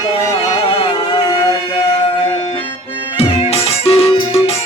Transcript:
పాట.